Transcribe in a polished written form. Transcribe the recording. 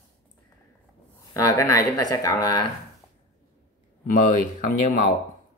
Rồi cái này chúng ta sẽ cộng là 10 không nhớ 1.